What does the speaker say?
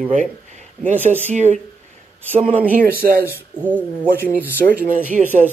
Right? And then it says here, some of them here says what you need to search, and then here it says.